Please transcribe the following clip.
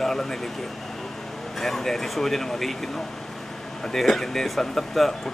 ഒരാളെന്ന നിലയ്ക്ക് ഞാൻ എന്റെ അനുശോചനം അറിയിക്കുന്നു. അദ്ദേഹത്തിന്റെ സന്തപ്ത.